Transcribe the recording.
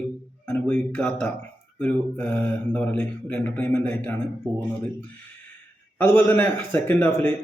അനുഭവിക്കാത്ത ഒരു എന്താ പറയുക, ഒരു എന്റർടൈൻമെന്റ് ആയിട്ടാണ് പോകുന്നത്. അതുപോലെ തന്നെ സെക്കൻഡ് ഹാഫിൽ.